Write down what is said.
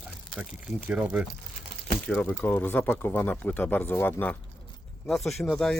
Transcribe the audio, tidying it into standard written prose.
Taki klinkierowy kolor, zapakowana płyta, bardzo ładna. Na co się nadaje?